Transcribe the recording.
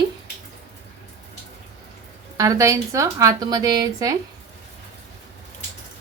अर्धा इंच आतमध्ये यायचं आहे.